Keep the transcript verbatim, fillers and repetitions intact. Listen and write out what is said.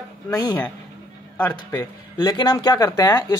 नहीं है अर्थ पे, लेकिन हम क्या करते हैं, इस।